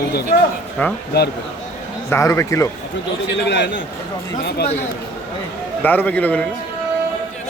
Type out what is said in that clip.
हां. 10 रुपये. 10 रुपये किलो. आपले 2 किलो आहे ना. 10 रुपये किलो गेले ना.